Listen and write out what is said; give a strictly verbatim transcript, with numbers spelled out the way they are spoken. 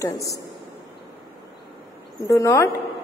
Do not.